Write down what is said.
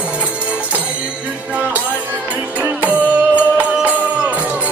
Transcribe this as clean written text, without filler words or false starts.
Hare Krishna, Hare Krishna.